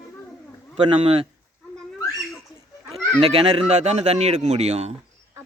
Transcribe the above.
இப்போ நம்ம இந்த கிணறு இருந்தால் தானே தண்ணி எடுக்க முடியும்.